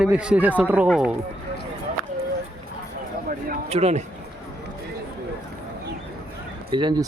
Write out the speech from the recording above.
Mix చేసేస్తుంటారు చూడండి. Design.